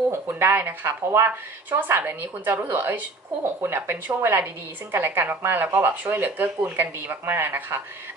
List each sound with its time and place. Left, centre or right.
0.4 s a woman's voice: right